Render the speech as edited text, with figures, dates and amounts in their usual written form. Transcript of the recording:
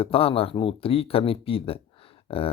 Титанах, ну, трійка не піде.